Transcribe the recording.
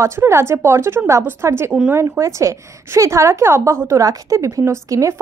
বছরে রাজ্যে পর্যটন ব্যবস্থার যে উন্নয়ন হয়েছে, সেই ধারাকে অব্যাহত রাখতে বিভিন্ন স্কিমে।